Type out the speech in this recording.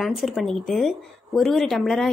Transfer பண்ணிக்கிட்டு ஒரு ஒரு டம்ளராக.